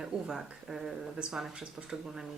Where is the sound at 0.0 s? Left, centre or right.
Centre.